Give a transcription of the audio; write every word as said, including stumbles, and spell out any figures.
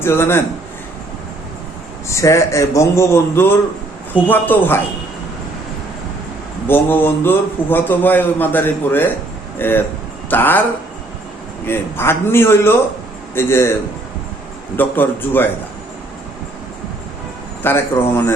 জানেন, সে বঙ্গবন্ধুর ফুফাতো ভাই, বঙ্গবন্ধুর ফুফাতো ভাই ওই মাদারীপুরে, তার ভাগ্নি হইল এই যে ডক্টর জুবাইদা, তারেক রহমানের।